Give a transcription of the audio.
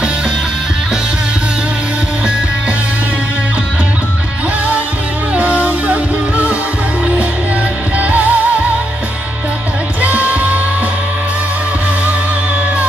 Hati membeku mengingatkan kata.